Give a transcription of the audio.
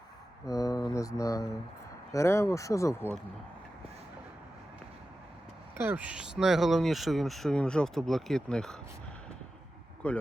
Не знаю, Рево, що завгодно. Та найголовніше, що він жовто-блакитних.